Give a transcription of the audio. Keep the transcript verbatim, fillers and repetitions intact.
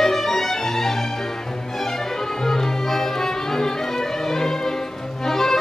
(no speech)